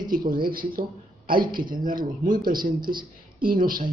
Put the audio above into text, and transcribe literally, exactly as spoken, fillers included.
De éxito hay que tenerlos muy presentes y nos ayudan.